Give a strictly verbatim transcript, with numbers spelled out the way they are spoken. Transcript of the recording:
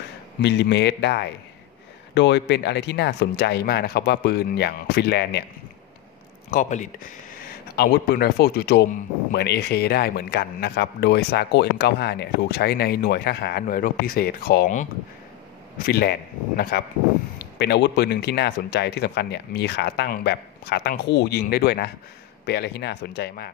มิลลิเมตรได้ โดยเป็นอะไรที่น่าสนใจมากนะครับว่าปืนอย่างฟินแลนด์เนี่ย ก็ผลิต อาวุธปืนไรเฟิลจู่โจมเหมือน เอ เค ได้เหมือนกันนะครับ โดย ซาโก้ เอ็ม เก้าสิบห้า เนี่ยถูกใช้ในหน่วยทหารหน่วยรบพิเศษของ ฟินแลนด์นะครับ เป็นอาวุธปืนหนึ่งที่น่าสนใจที่สำคัญเนี่ยมีขาตั้งแบบขาตั้งคู่ยิงได้ด้วยนะ เป็นอะไรที่น่าสนใจมาก